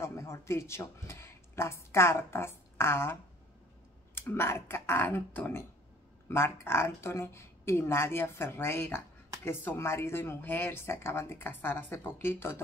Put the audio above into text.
Mejor dicho, las cartas a Marc Anthony. Marc Anthony y Nadia Ferreira, que son marido y mujer, se acaban de casar hace poquito.